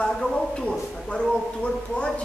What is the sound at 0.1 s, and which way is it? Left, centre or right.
A man's voice, centre.